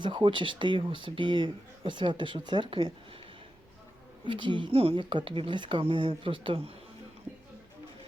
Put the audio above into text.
Захочеш, ти його собі освятиш у церкві, в тій, ну, яка тобі близька, ми просто.